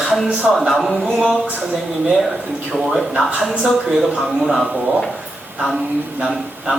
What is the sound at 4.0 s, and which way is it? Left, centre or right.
Speech, centre.